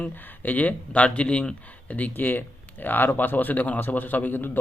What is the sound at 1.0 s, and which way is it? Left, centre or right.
A man's voice, left.